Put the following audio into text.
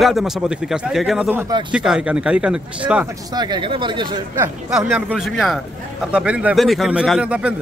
Βγάλτε μας αποδεικτικά στοιχεία για να δούμε. Τι καήκανε, καήκανε ξυστά. Τα ξυστά καήκανε, βαριέσαι. Ναι, θα έχουμε μια μικροζημιά από τα 50 ευρώ. Δεν είχαμε μεγάλη. 35.